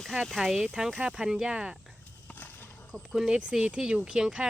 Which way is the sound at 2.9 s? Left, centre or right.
Centre.